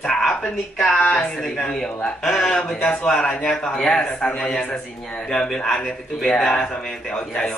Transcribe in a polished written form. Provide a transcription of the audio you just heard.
Apa nih Kak gitu kan. Ya, Wak. Pecah suaranya atau harmonisasinya yang diambil Anet itu beda sama yang Teh Ocha ya.